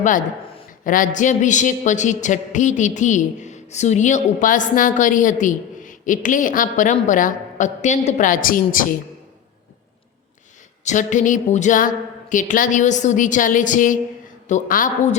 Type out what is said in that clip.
બાદ રાજ્યાભિષેક પછી છઠ્ઠી તિથિએ સૂર્ય ઉપાસના કરી હતી, એટલે આ પરંપરા અત્યંત પ્રાચીન છે. છઠ્ઠની પૂજા કેટલા દિવસ સુધી ચાલે છે? તો આ પૂજા.